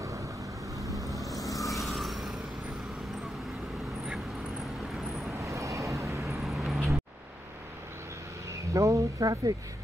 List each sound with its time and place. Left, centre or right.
0.0 s vehicle: right
1.1 s vehicle: centre
5.4 s vehicle: right
6.4 s vehicle: centre
8.7 s speech: right